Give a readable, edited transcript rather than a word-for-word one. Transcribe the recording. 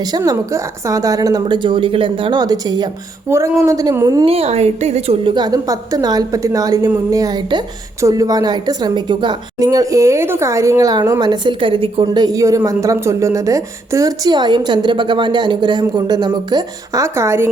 ശേഷം നമുക്ക് സാധാരണ നമ്മുടെ ജോലികൾ എന്താണോ അത് ചെയ്യാം. ഉറങ്ങുന്നതിന് മുന്നേ ആയിട്ട് ഇത് ചൊല്ലുക. അതും 10:44 മുന്നേ ആയിട്ട് ചൊല്ലുവാനായിട്ട് ശ്രമിക്കുക. നിങ്ങൾ ഏതു കാര്യങ്ങളാണോ മനസ്സിൽ കരുതിക്കൊണ്ട് ഈ ഒരു മന്ത്രം ചൊല്ലുന്നത്, തീർച്ചയായും ചന്ദ്രഭഗവാന്റെ അനുഗ്രഹം കൊണ്ട് നമുക്ക് ആ കാര്യങ്ങൾ.